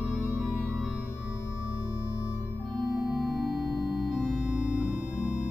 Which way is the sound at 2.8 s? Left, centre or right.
Centre.